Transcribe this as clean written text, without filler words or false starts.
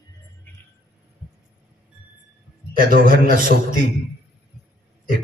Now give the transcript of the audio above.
त्या दोघांना सोबती. एक.